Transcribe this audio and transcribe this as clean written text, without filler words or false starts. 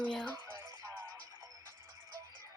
Ya.